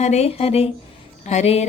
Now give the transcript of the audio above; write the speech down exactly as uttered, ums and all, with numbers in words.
Hare Hare Hare.